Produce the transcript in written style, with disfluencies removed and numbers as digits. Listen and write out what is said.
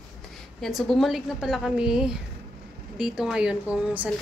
Yan, so bumalik na pala kami dito ngayon kung saan.